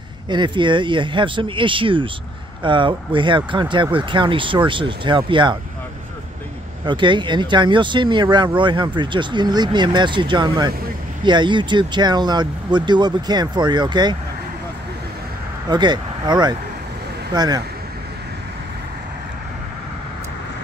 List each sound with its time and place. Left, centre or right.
0.3 s speech: centre
6.9 s speech: centre
15.7 s speech: centre